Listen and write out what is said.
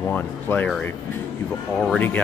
One player. You've already got.